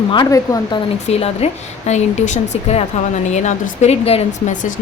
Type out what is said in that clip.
ಮಾಡಬೇಕು ಅಂತ ನನಗೆ ಫೀಲ್ ಆದರೆ, ನನಗೆ ಇಂಟ್ಯೂಷನ್ ಸಿಕ್ಕರೆ ಅಥವಾ ನನಗೇನಾದರೂ spirit guidance message.